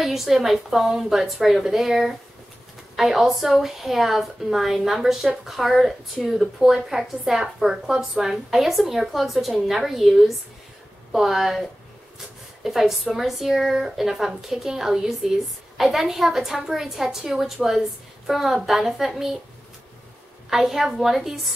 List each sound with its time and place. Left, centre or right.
0.0 s a woman's voice: centre
12.6 s a woman's voice: centre
20.4 s a woman's voice: centre